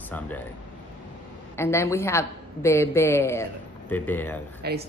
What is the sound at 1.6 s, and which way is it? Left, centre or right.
Speech, centre.